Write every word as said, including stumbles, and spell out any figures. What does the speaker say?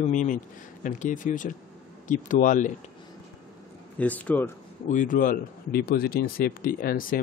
Memint and K Future crypto wallet. Store withdrawal, deposit in safety and same.